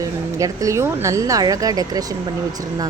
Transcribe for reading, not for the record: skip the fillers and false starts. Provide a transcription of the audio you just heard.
இடத்துலையும் நல்லா அழகாக டெக்கரேஷன் பண்ணி வச்சுருந்தாங்க.